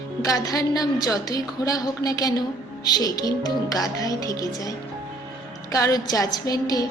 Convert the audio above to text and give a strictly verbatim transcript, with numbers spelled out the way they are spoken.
গাধার নাম যতই ঘোড়া হোক না কেন, সে কিন্তু গাধাই থেকে যায়। কারোর জাজমেন্টে।